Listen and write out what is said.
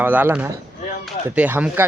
आवाज आला ना, तर ते हमका.